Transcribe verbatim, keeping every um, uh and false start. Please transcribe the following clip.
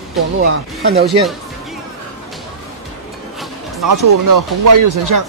短路啊，焊条线，拿出我们的红外热成像。